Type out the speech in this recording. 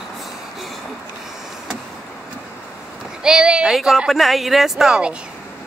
Wait, wait, Aik kalau penat Aik rest tau. Wait, wait.